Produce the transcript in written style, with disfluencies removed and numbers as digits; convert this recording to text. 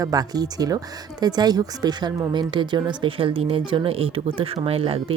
বাকিই ছিল। তাই যাই হোক, স্পেশাল মোমেন্টের জন্য, স্পেশাল দিনের জন্য এইটুকু তো সময় লাগবে।